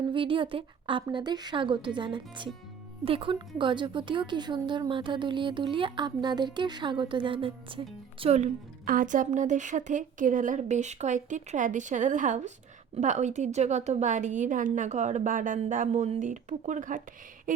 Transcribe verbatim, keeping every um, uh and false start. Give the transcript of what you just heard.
ভিডিওতে আপনাদের স্বাগত জানাচ্ছি। দেখুন, গজপতিও কি সুন্দর মাথা দুলিয়ে দুলিয়ে আপনাদেরকে স্বাগত জানাচ্ছে। চলুন, আজ আপনাদের সাথে কেরালার বেশ কয়েকটি ট্র্যাডিশনাল হাউস বা ঐতিহ্যগত বাড়ি, রান্নাঘর, বারান্দা, মন্দির, পুকুরঘাট এই।